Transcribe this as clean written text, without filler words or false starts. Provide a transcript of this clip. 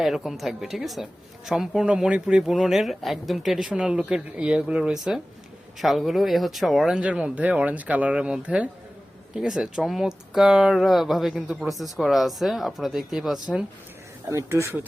এরকম থাকবে, ঠিক আছে? সম্পূর্ণ মণিপুরি বুননের একদম ট্রেডিশনাল লুকের ইয়েগুলো রয়েছে শালগুলো। এ হচ্ছে অরেঞ্জের মধ্যে, অরেঞ্জ কালারের মধ্যে, ঠিক আছে? চমৎকার ভাবে কিন্তু প্রসেস করা আছে, আপনারা দেখতেই পাচ্ছেন। আমি একটু।